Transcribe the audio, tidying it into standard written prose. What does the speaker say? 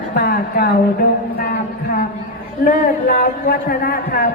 ป่าเก่าดงนามคำเลิศล้ำวัฒนธรรม